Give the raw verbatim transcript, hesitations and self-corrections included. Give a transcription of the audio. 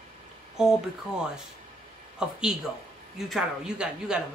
All because of ego. You try to, you got, you got a